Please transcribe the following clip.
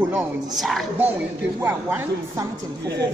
nɔ yi. Bɔn yi ke wa one something fofo.